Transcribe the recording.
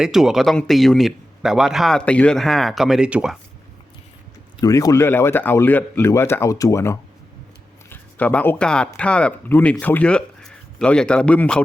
ได้จั่วก็ต้องตี unit แต่ว่าถ้าตีเลือด5ก็ไม่ได้จั่ว อยู่ที่คุณเลือกแล้วว่าจะเอาเลือดหรือว่าจะเอาจั่วเนาะ กับบางโอกาสถ้าแบบ unit เขาเยอะ เราอยากจะระบึ้มเขา